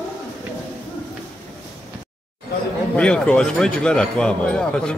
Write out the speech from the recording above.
Milko, hoćemo ići gledat vamo ovo?